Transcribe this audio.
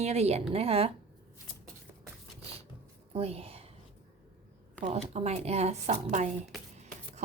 เหรียญนะคะ โอ้ย ขอเอาใหม่นะคะสองใบ